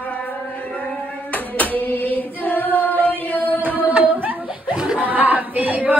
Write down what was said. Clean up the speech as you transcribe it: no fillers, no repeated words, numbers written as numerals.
Birthday to you. Happy.